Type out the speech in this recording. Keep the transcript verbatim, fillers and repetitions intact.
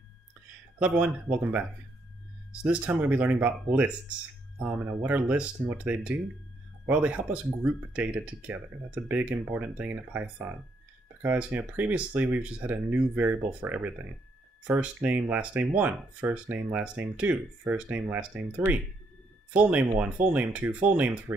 Hello everyone, welcome back. So this time we're gonna be learning about lists. Um, now what are lists and what do they do? Well, they help us group data together. That's a big important thing in Python because you know previously we've just had a new variable for everything. First name, last name one, first name, last name two, first name, last name three, full name one, full name two, full name three.